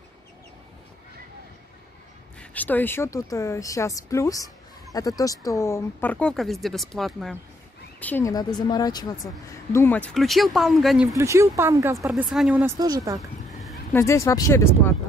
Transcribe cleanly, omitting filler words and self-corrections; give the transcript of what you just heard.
Что еще тут сейчас плюс? Это то, что парковка везде бесплатная. Вообще не надо заморачиваться, думать, включил панго, не включил панго. В Пардесхане у нас тоже так. Но здесь вообще бесплатно.